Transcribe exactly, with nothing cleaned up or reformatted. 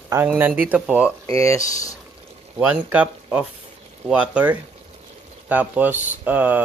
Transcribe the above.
Ang nandito po is one cup of water. Tapos, uh,